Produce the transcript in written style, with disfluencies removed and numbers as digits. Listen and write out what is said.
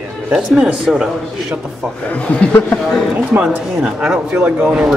That's Minnesota. Shut the fuck up. That's Montana. I don't feel like going over.